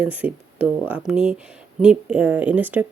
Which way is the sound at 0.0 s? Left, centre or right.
Centre.